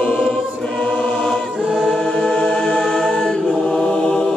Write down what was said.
Fratello.